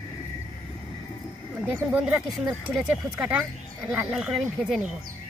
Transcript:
দেখুন বন্ধুরা কি সুন্দর ফুলেছে ফুচকাটা, লাল লাল করে আমি ভেজে নেব।